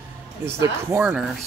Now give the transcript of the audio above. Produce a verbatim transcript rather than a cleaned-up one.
Is the corner.